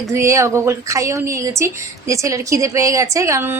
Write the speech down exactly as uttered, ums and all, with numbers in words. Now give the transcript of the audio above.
ধুয়ে গোগলকে খাইয়েও নিয়ে গেছি যে ছেলের খিদে পেয়ে গেছে, কারণ।